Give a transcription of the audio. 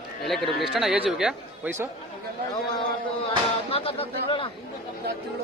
ಎಳೆ ಕರುಗಳು. ಎಷ್ಟಣ್ಣ ಏಜ್ ಇವಕ್ಕೆ ವಯಸ್ಸು? 14 14 ತಿಂಗಳು.